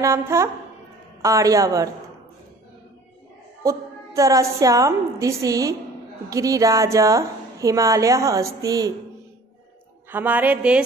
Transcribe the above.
नाम था? आर्यावर्त। उत्तरस्यां दिशि गिरिराजः हिमालयः अस्ति। हमारे देश।